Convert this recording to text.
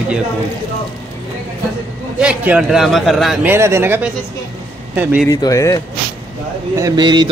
ये कौन? ये क्यों ड्रामा कर रहा है? मैं ना देने का पैसे इसके। है मेरी तो है, मेरी तो।